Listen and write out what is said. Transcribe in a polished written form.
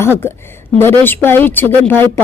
ગ્રાહક નરેશભાઈ છગનભાઈ.